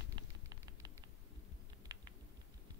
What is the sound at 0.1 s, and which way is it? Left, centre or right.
Fire, centre.